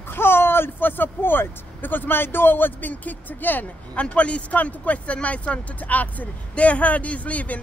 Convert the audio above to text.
Called for support because my door was being kicked again, and police come to question my son to ask him. They heard he's leaving.